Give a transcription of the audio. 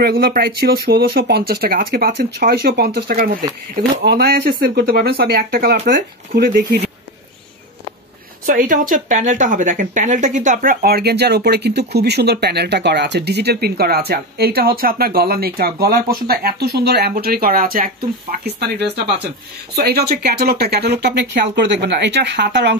Regular price ছিল 1650 টাকা, আজকে পাচ্ছেন 650 টাকার মধ্যে। এগুলো অনায়াসে সেল করতে পারবেন। সো আমি একটা কালার আপনাদের খুলে দেখিয়ে দিই। সো এটা হচ্ছে প্যানেলটা হবে, দেখেন প্যানেলটা কিন্তু আপনার অর্গেঞ্জার উপরে কিন্তু খুবই সুন্দর প্যানেলটা করা আছে, ডিজিটাল প্রিন্ট করা আছে। আর এইটা হচ্ছে আপনার গলার নেকটা, গলার পোর্শনটা এত সুন্দর এমব্রয়ডারি করা আছে, একদম পাকিস্তানি ড্রেসটা পাচ্ছেন। সো এটা হচ্ছে ক্যাটালগটা, ক্যাটালগটা আপনি খেয়াল করে দেখবেন না। এটার হাতার অংশ।